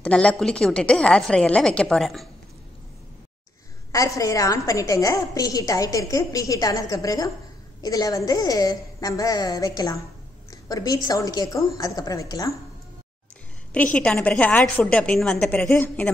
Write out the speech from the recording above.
இது நல்லா குலுக்கி விட்டுட்டு ஏர் ஃப்ரையரில் வைக்க போகிறேன். ஏர் ஃப்ரையரை ஆன் பண்ணிட்டேங்க. ப்ரீ ஹீட் ஆகிட்டு இருக்குது. ப்ரீ ஹீட் ஆனதுக்கு பிறகு இதில் வந்து நம்ம வைக்கலாம். ஒரு பீப் சவுண்டு கேட்கும், அதுக்கப்புறம் வைக்கலாம். ப்ரீ ஹீட் ஆன பிறகு ஆட் ஃபுட் அப்படின்னு வந்த பிறகு இந்த